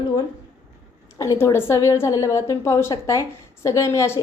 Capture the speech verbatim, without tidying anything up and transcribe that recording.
आणि थोडंसं वेळ झालेला बघा, तुम्ही पाहू शकताय सगळे मी असे.